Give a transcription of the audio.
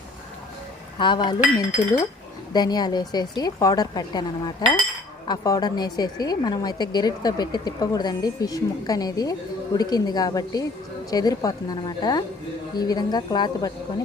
ఆవాలు, మెంతులు, ధనియాలు వేసేసి పౌడర్ పట్టాను అనమాట. ఆ పౌడర్ని వేసేసి మనం అయితే గెరిటతో పెట్టి తిప్పకూడదండి. ఫిష్ ముక్క అనేది ఉడికింది కాబట్టి చెదిరిపోతుంది అనమాట. ఈ విధంగా క్లాత్ పట్టుకొని.